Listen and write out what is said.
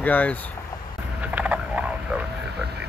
Guys.